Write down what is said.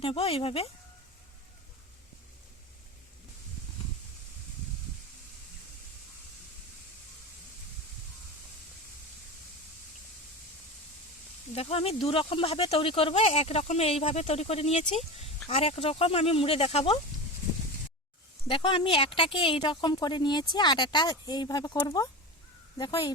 নেব এইভাবে। দেখো আমি দু রকমভাবে তৈরি করব, এক রকম এইভাবে তৈরি করে নিয়েছি, আর এক রকম আমি মুড়ে দেখাবো। দেখো আমি একটাকে এই রকম করে নিয়েছি, আর একটা এইভাবে করব। দেখো।